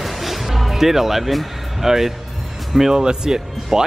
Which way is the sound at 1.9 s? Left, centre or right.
Centre.